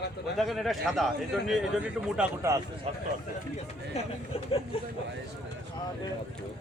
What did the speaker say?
ওই দেখেন এটা সাদা, এই জন্য একটু মোটা গোটা আছে, শক্ত আছে।